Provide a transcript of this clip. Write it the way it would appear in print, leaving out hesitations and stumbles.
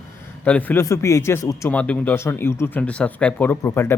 তাহলে philosophy HS উচ্চ মাধ্যমিক দর্শন ইউটিউব চ্যানেলটি সাবস্ক্রাইব করো, প্রোফাইলটা।